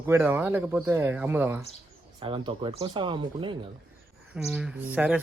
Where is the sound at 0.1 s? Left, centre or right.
Centre.